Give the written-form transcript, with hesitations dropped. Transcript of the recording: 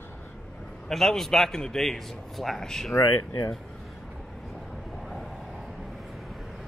And that was back in the days of Flash. Right, yeah.